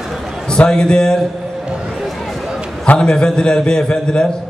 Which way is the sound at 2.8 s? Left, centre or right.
Centre.